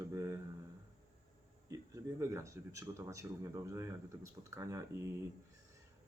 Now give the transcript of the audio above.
Żeby je wygrać, żeby przygotować się równie dobrze jak do tego spotkania i